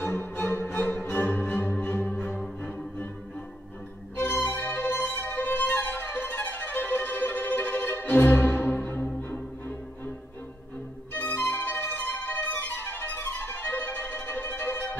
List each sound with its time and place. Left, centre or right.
0.0 s music: left
4.2 s music: left
11.1 s music: left